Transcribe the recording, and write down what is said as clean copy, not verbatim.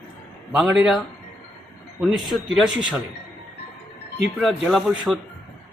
বাঙালিরা 1983 সালে ত্রিপুরা জেলা পরিষদ।